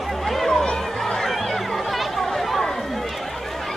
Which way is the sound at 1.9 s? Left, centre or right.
Centre.